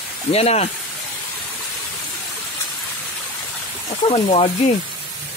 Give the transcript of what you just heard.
Nya na. Asa man mo agi?